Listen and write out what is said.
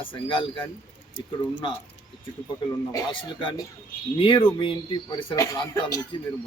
సంఘాలు కానీ, ఇక్కడ ఉన్న చుట్టుపక్కల ఉన్న వాసులు కానీ, మీరు మీ ఇంటి పరిసర ప్రాంతాల నుంచి మీరు.